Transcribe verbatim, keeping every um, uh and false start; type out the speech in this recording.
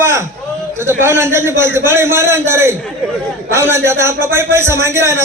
तर पाहुणा त्यांनी बोलते बळे मारा रे पाहुणा. आता आपला पाय पैसा मागे राहणार.